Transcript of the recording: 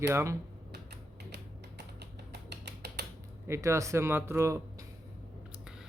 গ্রাম। এটা আছে মাত্র।